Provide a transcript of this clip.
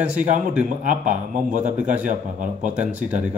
Potensi kamu di apa? Membuat aplikasi apa? Kalau potensi dari